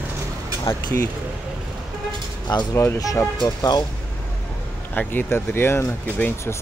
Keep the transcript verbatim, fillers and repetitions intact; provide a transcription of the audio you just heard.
Aqui as lojas Shop Total. A Guita Adriana, que vende seus